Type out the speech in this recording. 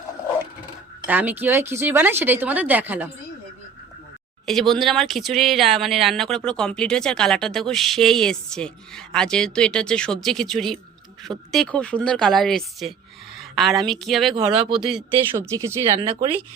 তা আমি কীভাবে খিচুড়ি বানাই সেটাই তোমাদের দেখালাম। এই যে বন্ধুরা, আমার খিচুড়ি মানে রান্না করা পুরো কমপ্লিট হয়েছে, আর কালারটা দেখো সেই এসছে। আর যেহেতু এটা হচ্ছে সবজি খিচুড়ি, সত্যিই খুব সুন্দর কালার এসছে। আর আমি কীভাবে ঘরোয়া পদ্ধতিতে সবজি খিচুড়ি রান্না করি।